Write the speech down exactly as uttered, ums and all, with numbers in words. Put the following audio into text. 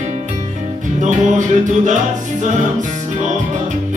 Но, может, удастся нам снова.